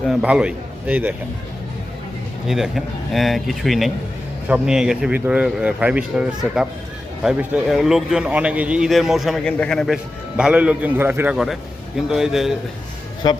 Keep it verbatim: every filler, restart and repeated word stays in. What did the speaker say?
ভালোই। এই দেখেন, এই দেখেন, কিছুই নেই, সব নিয়ে গেছে। ভিতরে ফাইভ স্টারের set up, five star. লোকজন অনেক, এই যে ঈদের মৌসুমে কিন্তু এখানে বেশ ভালোই লোকজন ঘোরাফেরা করে, কিন্তু এই যে সব।